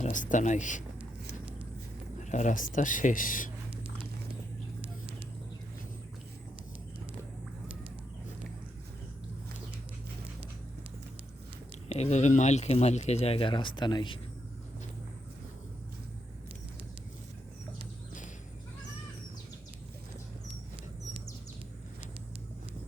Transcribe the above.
রাস্তা নাই, রাস্তা শেষ। এইভাবে মাইলকে মাইলকে জায়গা, রাস্তা নাই।